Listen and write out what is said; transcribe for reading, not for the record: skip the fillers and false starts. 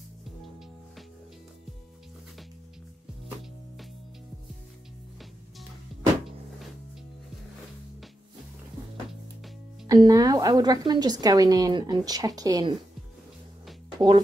And now I would recommend just going in and checking all of